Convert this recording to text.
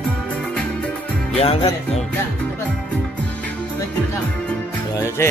Diangkat. Ya, cepat. Baik direkam. Ya.